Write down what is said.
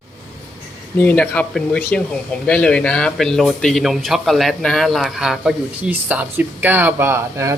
นี่นะครับเป็นมื้อเที่ยงของผมได้เลยนะฮะเป็นโรตีนมช็อกโกแลตนะฮะราคาก็อยู่ที่ 39 บาทนะฮะ